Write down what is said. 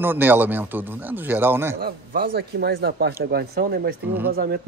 nela mesmo tudo, né? No geral, né? Ela vaza aqui mais na parte da guarnição, né? Mas tem um vazamento.